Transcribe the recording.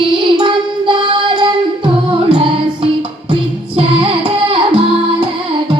മന്ദാരം തുളസി പിച്ചകമാലകൾ.